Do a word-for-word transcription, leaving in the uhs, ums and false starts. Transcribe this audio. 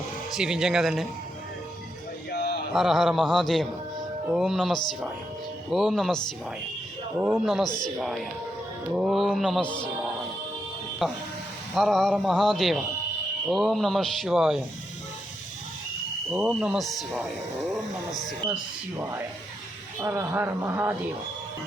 చూపించాం కదండి. హర హర మహాదేవ. ఓం నమ శివాయ, ఓం నమ శివాయ, ఓం నమ శివాయ, ఓం నమ శివాయ. హర హర మహాదేవ. ఓం నమ శివాయ, ఓం నమ శివాయ, ఓం నమ శివ శివాయ. హర హర మహాదేవ.